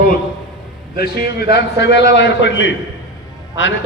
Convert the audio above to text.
जशी विधानसभेला बाहेर पडली आणि.